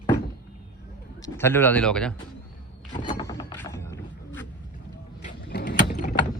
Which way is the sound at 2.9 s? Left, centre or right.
Centre.